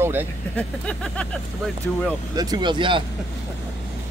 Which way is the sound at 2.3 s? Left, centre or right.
Centre.